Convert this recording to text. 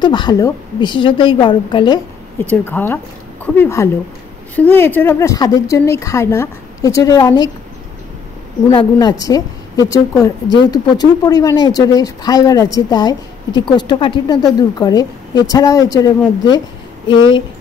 তো ভালো, বিশেষত এই গরমকালে এঁচোড় খাওয়া খুবই ভালো। শুধু এঁচোড় আমরা স্বাদের জন্যই খাই না, এঁচোড়ের অনেক গুণাগুণ আছে। এঁচোড় যেহেতু প্রচুর পরিমাণে এঁচোড়ে ফাইবার আছে, তাই এটি কোষ্ঠকাঠিন্যতা দূর করে। এছাড়াও এঁচোড়ের মধ্যে এ।